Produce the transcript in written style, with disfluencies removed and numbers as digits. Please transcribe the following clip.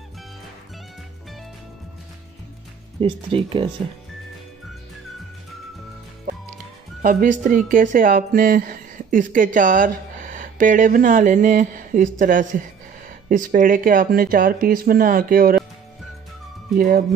इस तरीके से। अब इस तरीके से आपने इसके 4 पेड़े बना लेने हैं। इस तरह से इस पेड़े के आपने 4 पीस बना के, और ये अब।